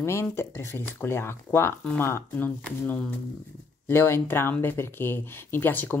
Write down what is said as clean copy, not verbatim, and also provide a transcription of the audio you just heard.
Preferisco le acqua, ma non le ho entrambe perché mi piace comunque.